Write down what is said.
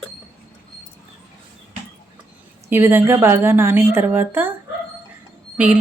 ఈ విధంగా బాగా నానిన తర్వాత మిగిలిన.